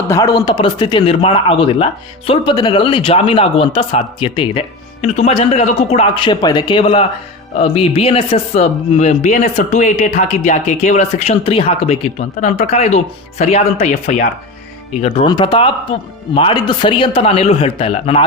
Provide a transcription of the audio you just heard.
ಒದ್ದಾಡುವಂಥ ಪರಿಸ್ಥಿತಿಯ ನಿರ್ಮಾಣ ಆಗೋದಿಲ್ಲ. ಸ್ವಲ್ಪ ದಿನಗಳಲ್ಲಿ ಜಾಮೀನಾಗುವಂಥ ಸಾಧ್ಯತೆ ಇದೆ. ಇನ್ನು ತುಂಬ ಜನರಿಗೆ ಅದಕ್ಕೂ ಕೂಡ ಆಕ್ಷೇಪ ಇದೆ. ಕೇವಲ ಈ BNS 288 ಹಾಕಿದ್ಯಾಕೆ, ಕೇವಲ ಸೆಕ್ಷನ್ 3 ಹಾಕಬೇಕಿತ್ತು ಅಂತ. ನನ್ನ ಪ್ರಕಾರ ಇದು ಸರಿಯಾದಂಥ FIR. ಈಗ ಡ್ರೋನ್ ಪ್ರತಾಪ್ ಮಾಡಿದ್ದು ಸರಿ ಅಂತ ನಾನೆಲ್ಲೂ ಹೇಳ್ತಾ ಇಲ್ಲ. ನಾನು.